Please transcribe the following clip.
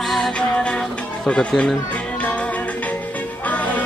Lo que tienen.